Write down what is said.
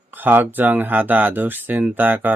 খকজং হাদা দুশ্চিন্তা।